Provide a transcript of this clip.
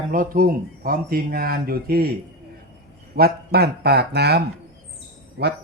รถทุ่งพร้อมทีมงานอยู่ที่ วัดบ้านปากน้ำ วัด